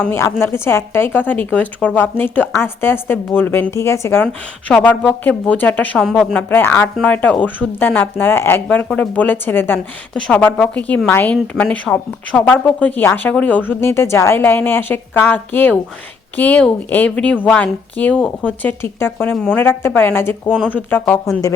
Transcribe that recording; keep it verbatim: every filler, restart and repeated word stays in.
আমি আপনার কাছে একটাই কথা রিকোয়েস্ট করব, আপনি একটু আস্তে আস্তে বলবেন, ঠিক আছে? কারণ সবার পক্ষে বোঝাটা সম্ভব না। প্রায় আট নয়টা ওষুধ দেন আপনারা, একবার করে বলে ছেড়ে দেন, তো সবার পক্ষে কি মাইন্ড মানে সব সবার পক্ষে কি, আশা করি ওষুধ নিতে যারাই লাইনে আসে কা কেউ কেউ এভরি ওয়ান কেউ হচ্ছে ঠিকঠাক করে মনে রাখতে পারে না যে কোন ওষুধটা কখন দেবে।